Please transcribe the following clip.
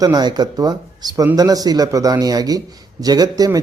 ನಾಯಕತ್ವ, ಸ್ಪಂದನಶೀಲ ಪ್ರಧಾನಿಯಾಗಿ ಜಗತ್ತೇ.